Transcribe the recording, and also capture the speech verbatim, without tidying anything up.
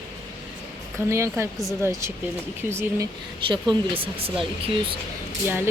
Kanayan kalp kızılay çiçeklerimiz iki yüz yirmi. Japon gülü saksılar iki yüz. Yerli.